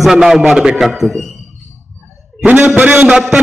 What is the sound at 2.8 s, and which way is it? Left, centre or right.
Speech, right.